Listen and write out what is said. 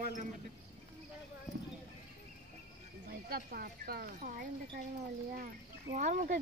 भाई का पापा।